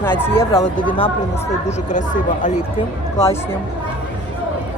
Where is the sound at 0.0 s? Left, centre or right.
Centre; by 2.6 s left.